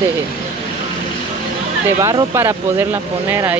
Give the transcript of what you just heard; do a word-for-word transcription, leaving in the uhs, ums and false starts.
De, de barro para poderla poner ahí.